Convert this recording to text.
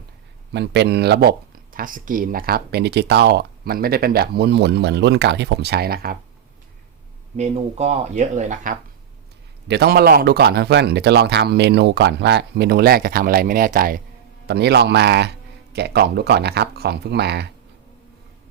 มันเป็นระบบ touch screen นะครับ เป็นดิจิตอล มันไม่ได้เป็นแบบหมุนๆเหมือนรุ่นเก่าที่ผมใช้นะครับ เมนูก็เยอะเลยนะครับ เดี๋ยวต้องมาลองดูก่อนเพื่อนๆ เดี๋ยวจะลองทำเมนูก่อนว่าเมนูแรกจะทำอะไรไม่แน่ใจ ตอนนี้ลองมาแกะกล่องดูก่อนนะครับ ของเพิ่งมา